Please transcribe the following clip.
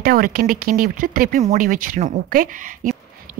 ஒரு கிண்டி கிண்டி விட்டு திருப்பி மூடி வச்சிடணும். ஓகே.